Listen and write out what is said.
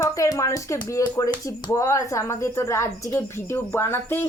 শখের মানুষকে বিয়ে করেছি বস, আমাকে তো রাত জেগে ভিডিও বানাতেই।